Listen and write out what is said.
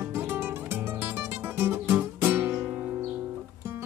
(no speech)